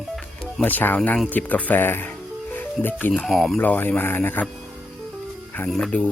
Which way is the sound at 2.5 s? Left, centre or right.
Left.